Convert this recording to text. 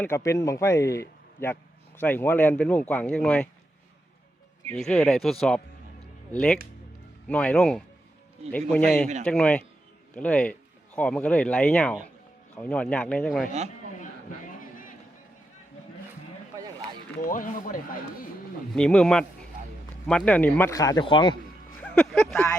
มันก็เป็นบั้งไฟอยากใส่หัวแลนเป็นวงกว้างจักหน่อย นี่คือได้ทดสอบเหล็กน้อยลง เหล็กบ่ใหญ่จักหน่อย ก็เลย คอมันก็เลยไหลยาว เข้ายอดยากแหน่จักหน่อย บ่ ยังบ่ได้ไป นี่มือมัด มัดแนวนี้มัดขาเจ้าของ ตา